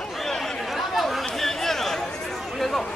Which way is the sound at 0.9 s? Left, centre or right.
Centre.